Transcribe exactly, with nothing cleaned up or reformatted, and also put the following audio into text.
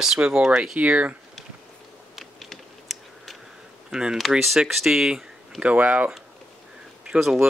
Swivel right here, and then three sixty, go out. It goes a little.